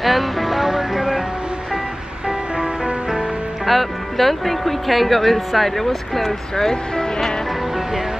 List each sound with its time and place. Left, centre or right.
0.0 s music: centre
2.5 s music: right
3.6 s speech: centre
6.5 s speech: centre